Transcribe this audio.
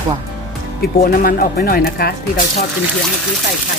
กว่า พี่ปูน้ำมันออกไปหน่อยนะคะ ที่เราทอดกุนเชียงเมื่อกี้ใส่ไข่